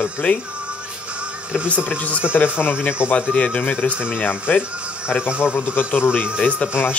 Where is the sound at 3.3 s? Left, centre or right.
Left.